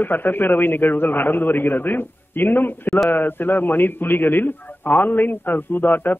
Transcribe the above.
சட்டப்பேரவை நிகழ்வுகள் நடந்து வருகிறது. இன்னும் சில மணி துளிகளில் ஆன்லைன் சூதாட்ட